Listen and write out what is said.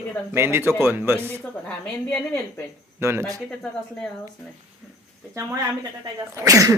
मेहंदीचो कोन, बस. मेहंदीचो कोन, हा, मेहंदी आणि नेलपेंट. दोनच. बाकी त्याचा कसले हवंच नाही. त्याच्यामुळे आम्ही त्याचा काही जास्त.